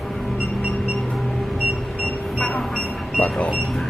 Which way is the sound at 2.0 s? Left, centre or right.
Left.